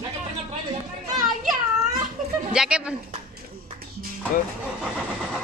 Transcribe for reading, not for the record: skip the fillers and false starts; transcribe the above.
Ya que.